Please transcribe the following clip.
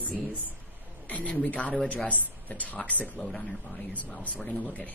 Disease. And then we got to address the toxic load on our body as well. So we're going to look at